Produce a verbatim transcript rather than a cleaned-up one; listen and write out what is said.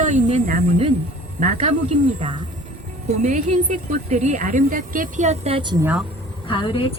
있는 나무는 마가목입니다. 봄에 흰색 꽃들이 아름답게 피었다 지며 가을에.